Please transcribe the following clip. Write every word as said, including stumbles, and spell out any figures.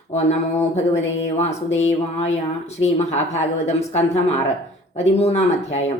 ഓം നമോ ഭഗവതേ വാസുദേവായ. ശ്രീ മഹാഭാഗവതം സ്കന്ധമാറ് പതിമൂന്നാം അധ്യായം.